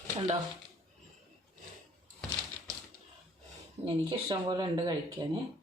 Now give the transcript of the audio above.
കണ്ടോ, എനിക്കിഷ്ടം പോലെ ഉണ്ട് കഴിക്കാൻ.